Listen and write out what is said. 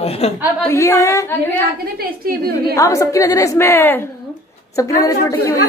तो ये है, आप सबकी नजरें इसमें है, सबकी नजरें इसमें टिकी हुई।